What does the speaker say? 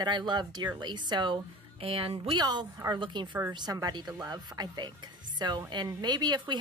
I love dearly. So, and we all are looking for somebody to love, I think. So, and maybe if we